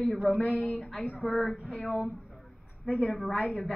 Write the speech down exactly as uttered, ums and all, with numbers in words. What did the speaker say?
Romaine, iceberg, kale. They get a variety of